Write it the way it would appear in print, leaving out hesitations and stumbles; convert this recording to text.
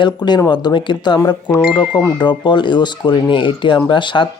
ব্যালকনির মাধ্যমে কিন্তু আমরা কোনো রকম ড্রপল ইউজ করিনি। এটি আমরা 7।